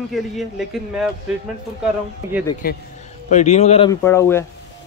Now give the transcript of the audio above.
के लिए, लेकिन मैं ट्रीटमेंट फुल कर रहा हूँ। ये देखें पायोडीन वगैरह भी पड़ा हुआ है।